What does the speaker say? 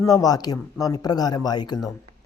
1-ാം വാക്യം നാം ഇപ്രകാരം വായിക്കുന്നു.